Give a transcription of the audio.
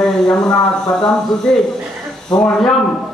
Yamuna तटम Shuchi Punyam.